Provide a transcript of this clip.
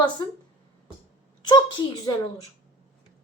Basın. Çok iyi güzel olur.